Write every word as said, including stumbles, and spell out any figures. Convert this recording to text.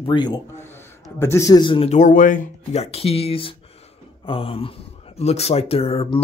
Real. But this is in the doorway. You got keys. Um, looks like there